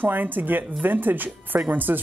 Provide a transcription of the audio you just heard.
Trying to get vintage fragrances.